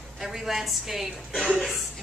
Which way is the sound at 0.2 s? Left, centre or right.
Centre.